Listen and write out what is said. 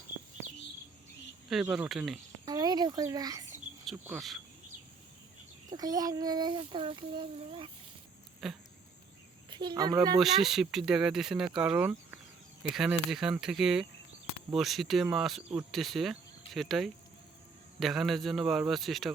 এইবার ওঠেনি। আমি কই মাছ। চুপ কর। তো খালি এক মিনিট, তোমার খালি এক মিনিট। আমরা বড়শির শিপটি দেখাইতেছি না, কারণ এখানে যেখান থেকে বড়শিতে মাছ উঠতেছে সেটাই দেখানোর জন্য বারবার চেষ্টা।